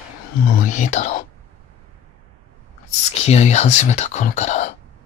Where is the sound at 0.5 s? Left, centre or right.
Left.